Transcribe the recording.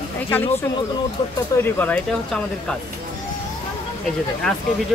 এই জি, নতুন নতুন কালেকশনগুলো। উদ্যোক্তা তৈরি করা, এটা হচ্ছে আমাদের কাজ। এই যে দেখেন আজকে ভিডিও।